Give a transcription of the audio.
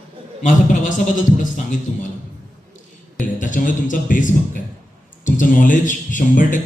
माझ्या प्रवासाबद्दल थोडंसं सांगेन तुम्हाला. त्याच्यामध्ये तुमचा बेस पक्का आहे, तुमचं नॉलेज 100%.